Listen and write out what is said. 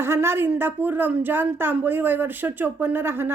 राहणार इंदापूर, रमजान तांबोळी वयवर्ष 54 राहणार.